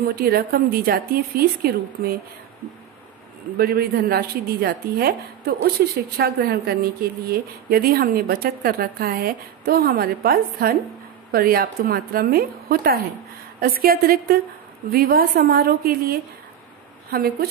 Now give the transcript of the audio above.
मोटी रकम दी जाती है फीस के रूप में, बड़ी बड़ी धनराशि दी जाती है, तो उच्च शिक्षा ग्रहण करने के लिए यदि हमने बचत कर रखा है तो हमारे पास धन पर्याप्त मात्रा में होता है। इसके अतिरिक्त विवाह समारोह के लिए हमें कुछ।